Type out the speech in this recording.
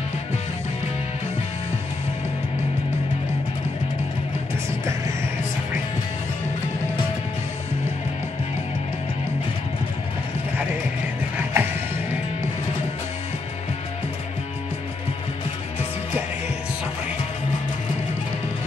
This is daddy suffering. Daddy. This is daddy suffering.